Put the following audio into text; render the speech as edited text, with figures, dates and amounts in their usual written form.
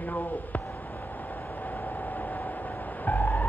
No.